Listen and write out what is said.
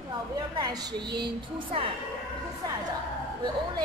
Wire mesh in two side. We only.